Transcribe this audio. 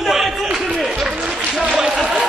Небайдужими!